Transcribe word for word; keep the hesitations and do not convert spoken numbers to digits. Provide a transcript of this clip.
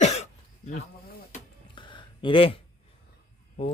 สองเบิ่งโลด นี่เด้